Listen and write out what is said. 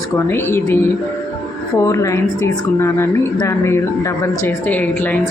ఇది 4 లైన్స్ తీసుకున్నానని దాన్ని డబల్ చేస్తే 8 లైన్స్.